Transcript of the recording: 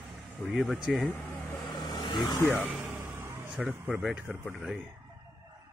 और ये बच्चे हैं, देखिए आप, सड़क पर बैठकर पढ़ रहे हैं।